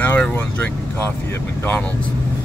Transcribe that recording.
Now everyone's drinking coffee at McDonald's.